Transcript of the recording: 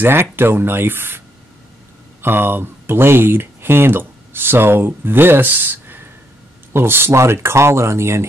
Xacto knife blade handle. So this little slotted collet on the end